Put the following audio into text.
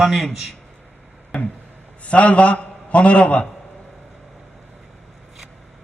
Pamięci. Salwa honorowa.